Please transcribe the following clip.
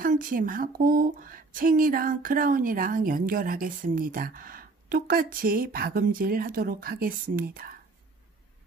상침하고 챙이랑 크라운이랑 연결하겠습니다. 똑같이 박음질 하도록 하겠습니다.